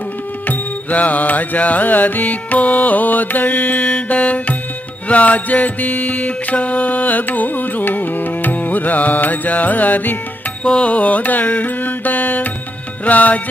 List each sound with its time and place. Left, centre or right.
0.5 s mantra: left
4.1 s music: left
5.0 s mantra: left
10.9 s music: left
13.0 s mantra: left